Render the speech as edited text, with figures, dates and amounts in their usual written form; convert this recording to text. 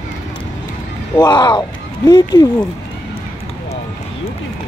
Wow, beautiful.